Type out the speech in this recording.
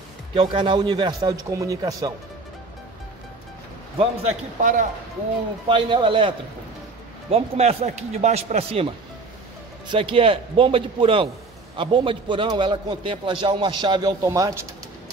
Que é o canal universal de comunicação. Vamos aqui para o painel elétrico. Vamos começar aqui de baixo para cima. Isso aqui é bomba de porão. A bomba de porão, ela contempla já uma chave automática.